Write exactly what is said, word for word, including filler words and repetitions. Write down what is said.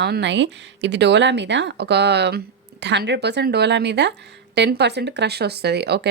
బాగున్నాయి. ఇది డోలా మీద ఒక హండ్రెడ్ పర్సెంట్ డోలా మీద ten percent crush వస్తుంది. ఓకే.